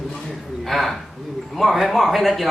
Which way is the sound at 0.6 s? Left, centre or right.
Centre.